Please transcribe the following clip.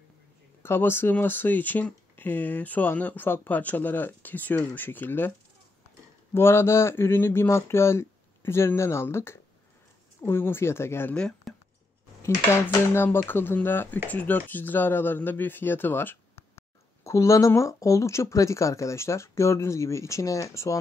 Kaba sığması için soğanı ufak parçalara kesiyoruz bu şekilde. Bu arada ürünü BİM Aktüel üzerinden aldık. Uygun fiyata geldi. İnternet üzerinden bakıldığında 300-400 lira aralarında bir fiyatı var. Kullanımı oldukça pratik arkadaşlar. Gördüğünüz gibi içine soğan